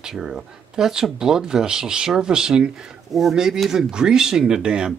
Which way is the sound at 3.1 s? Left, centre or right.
Centre.